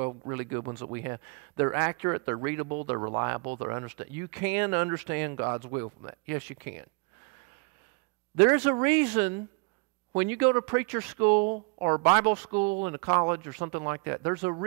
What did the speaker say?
12 really good ones that we have. They're accurate, they're readable, they're reliable, they're understand. You can understand God's will from that. Yes, you can. There's a reason when you go to preacher school or Bible school in a college or something like that, there's a